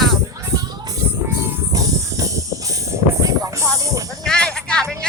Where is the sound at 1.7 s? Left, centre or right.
Right.